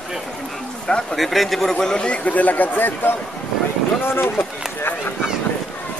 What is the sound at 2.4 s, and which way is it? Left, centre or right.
Speech, left.